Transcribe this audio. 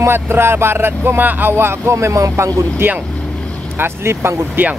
Sumatera Barat ko mah, awak ko memang pangguntiang. Asli pangguntiang.